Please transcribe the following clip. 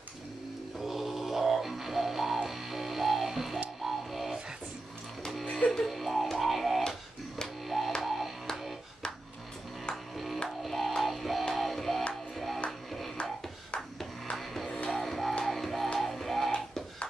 Vet.